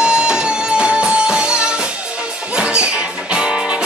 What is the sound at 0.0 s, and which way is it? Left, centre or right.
Music, centre.